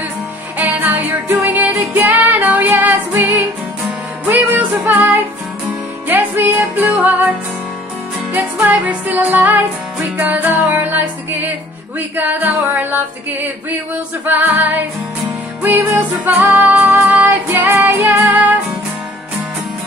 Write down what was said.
And now you're doing it again. Oh yes, we will survive. Yes, we have blue hearts. That's why we're still alive. We got our lives to give. We got our love to give. We will survive. We will survive. Yeah, yeah.